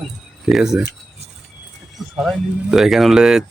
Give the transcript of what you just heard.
ঠিক আছে। তো এখানে হলে।